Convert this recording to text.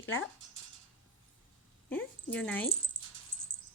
แล้ว เอ๊ะอยู่ไหน